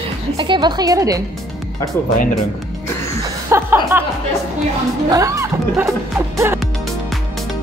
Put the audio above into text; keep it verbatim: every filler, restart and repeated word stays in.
Okay, wat gaan julle doen? Ek wil wyn drink. Dis 'n goeie antwoord.